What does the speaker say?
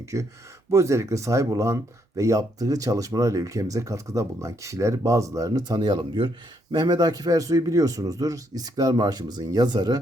Çünkü bu özellikle sahip olan ve yaptığı çalışmalarla ülkemize katkıda bulunan kişiler bazılarını tanıyalım diyor. Mehmet Akif Ersoy'u biliyorsunuzdur. İstiklal Marşımızın yazarı.